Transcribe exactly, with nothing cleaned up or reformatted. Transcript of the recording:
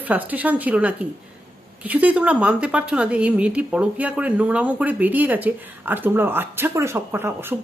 Frustration ছিল নাকি? কিছুতেই তোমরা মানতে পারছো না যে এই মেয়েটি পরকীয়া করে নোংরামো করে বেরিয়ে গেছে, আর তোমরা আচ্ছা করে সবকটা অসভ্য।